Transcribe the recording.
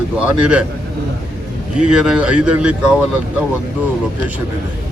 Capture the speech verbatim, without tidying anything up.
ಆ ನೀರೇ. ಈಗೇನ ಐದಳ್ಳಿ ಕಾವಲ್ ಅಂತ ಒಂದು ಲೊಕೇಶನ್ ಇದೆ.